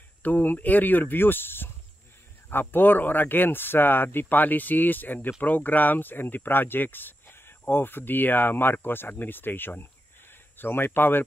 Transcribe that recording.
To air your views for or against the policies and the programs and the projects of the Marcos administration. So may power.